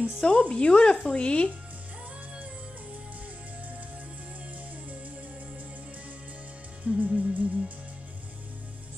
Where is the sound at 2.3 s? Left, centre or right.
Right.